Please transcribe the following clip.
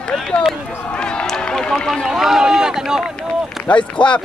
Let's go. Go, go, go, no, go, no, you got that, no. Nice clap.